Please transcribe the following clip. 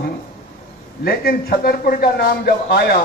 हूं, लेकिन छतरपुर का नाम जब आया।